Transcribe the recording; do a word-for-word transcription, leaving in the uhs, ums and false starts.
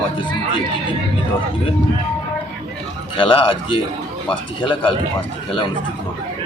পঞ্চায়েত সমিতি একটি টিম, এই দশ টিমের খেলা আজকে পাঁচটি খেলা, কালকে পাঁচটি খেলা অনুষ্ঠিত হবে।